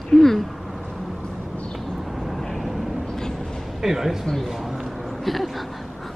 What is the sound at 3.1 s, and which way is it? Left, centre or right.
Vehicle, centre.